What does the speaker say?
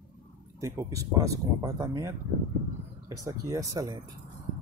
Tem pouco espaço como apartamento. Essa aqui é excelente.